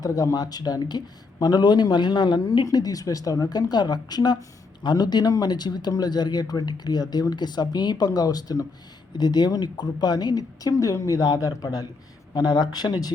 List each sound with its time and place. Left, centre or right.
0.0 s speech: left
2.6 s speech: left
12.3 s speech: left